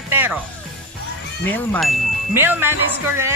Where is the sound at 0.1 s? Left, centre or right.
Centre.